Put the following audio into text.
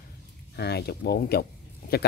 20, 40. Chắc.